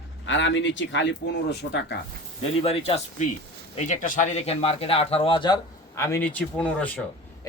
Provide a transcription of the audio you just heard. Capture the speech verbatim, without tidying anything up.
আর আমি নিচ্ছি খালি পনেরোশো টাকা, delivery charge free. এই যে একটা শাড়ি দেখেন, মার্কেটে আঠারো হাজার, আমি নিচ্ছি পনেরোশো।